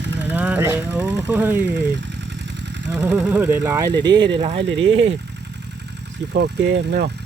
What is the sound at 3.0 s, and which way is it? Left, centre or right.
Speech, centre.